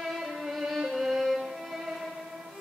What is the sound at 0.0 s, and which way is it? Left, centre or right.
Music, centre.